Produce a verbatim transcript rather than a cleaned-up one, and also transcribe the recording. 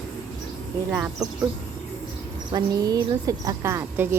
เวลาปุ๊บปุ๊บ วันนี้รู้สึกอากาศจะเย็น